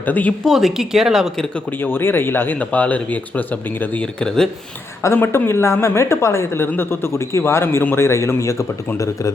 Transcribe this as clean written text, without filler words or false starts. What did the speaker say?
இப்போதைக்கு கேரளாவுக்கு இருக்கக்கூடிய ஒரே ரயிலாக இந்த பாலருவி எக்ஸ்பிரஸ் அப்படிங்கிறது இருக்கிறது. அது மட்டும் இல்லாமல் மேட்டுப்பாளையத்திலிருந்து தூத்துக்குடிக்கு வாரம் இருமுறை ரயிலும் இயக்கப்பட்டு கொண்டிருக்கிறது.